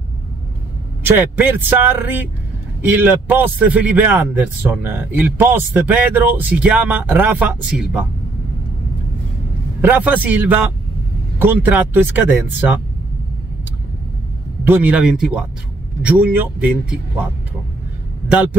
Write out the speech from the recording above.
Cioè, per Sarri il post Felipe Anderson, il post Pedro si chiama Rafa Silva. Rafa Silva, contratto in scadenza 2024, giugno 24. Dal